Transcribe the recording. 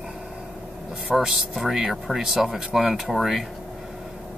The first three are pretty self-explanatory.